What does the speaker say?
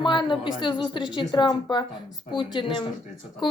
Нормально після зустрічі Трампа з Путіним.